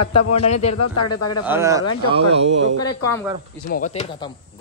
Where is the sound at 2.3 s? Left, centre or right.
Right.